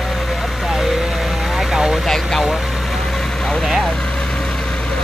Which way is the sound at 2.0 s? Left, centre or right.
Centre.